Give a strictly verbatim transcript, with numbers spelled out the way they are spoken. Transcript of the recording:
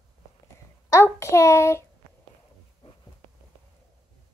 Okay.